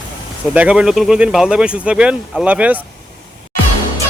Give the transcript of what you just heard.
তো দেখাবেন নতুন কোনো দিন। ভালো থাকবেন, সুস্থ থাকবেন, আল্লাহ হাফেজ।